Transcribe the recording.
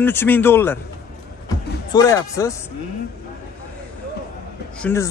13 000 dollar so'rayapsiz. Shunda.